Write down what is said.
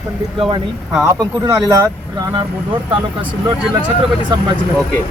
पंडित गव्हाणे. हा, आपण कुठून आलेला आहात? राहणार बोदवड, तालुका सिल्लोड, जिल्हा छत्रपती संभाजीनगर. ओके.